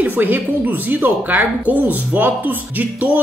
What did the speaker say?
Ele foi reconduzido ao cargo com os votos de todos.